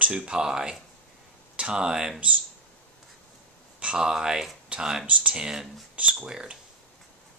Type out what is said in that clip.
2 pi times pi times 10 squared.